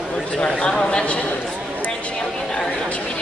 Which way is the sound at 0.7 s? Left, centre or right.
Left.